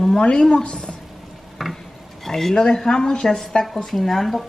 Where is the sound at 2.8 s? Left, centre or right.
Left.